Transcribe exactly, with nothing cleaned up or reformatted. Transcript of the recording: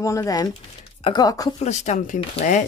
One of them. I got a couple of stamping plates.